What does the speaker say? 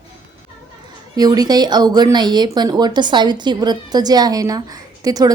एवढी काही अवघड नाही आहे, पण वटसावित्री व्रत जे आहे ना ते थोडं.